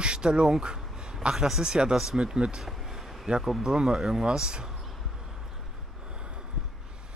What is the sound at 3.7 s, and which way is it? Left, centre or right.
Speech, centre.